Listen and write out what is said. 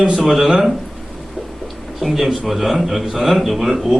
제임스 버전은 킹 제임스 버전 여기서는 이걸.